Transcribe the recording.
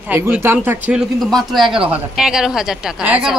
এগুলির দাম থাকছে হলো কিন্তু মাত্র 11,000 টাকা। 11,000 টাকা।